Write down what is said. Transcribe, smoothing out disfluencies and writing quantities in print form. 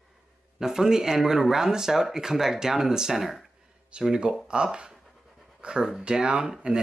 Now from the end, we're going to round this out and come back down in the center. So we're going to go up, curve down, and then